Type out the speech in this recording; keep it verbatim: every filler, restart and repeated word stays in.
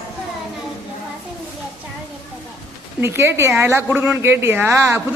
நீ கேட்டியா? எல்லாம் கொடுக்கணும்னு கேட்டியா? புது.